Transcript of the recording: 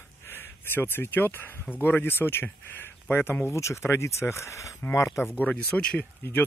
Все цветет в городе Сочи. Поэтому в лучших традициях марта в городе Сочи идет.